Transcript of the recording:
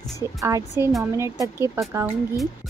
8 से 9 मिनट तक के पकाऊंगी।